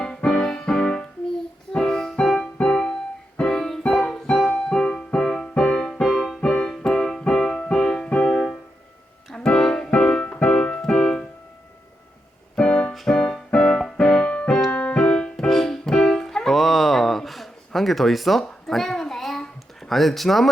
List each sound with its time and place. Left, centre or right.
0.0 s music: centre
9.3 s keyboard: centre
12.5 s keyboard: centre
12.9 s music: centre
15.4 s music: centre
19.9 s speech: centre